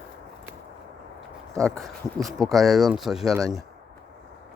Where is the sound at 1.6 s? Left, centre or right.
Centre.